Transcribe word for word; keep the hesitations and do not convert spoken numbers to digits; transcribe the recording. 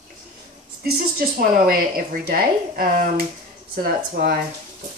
This is just one I wear every day, um, so that's why I've got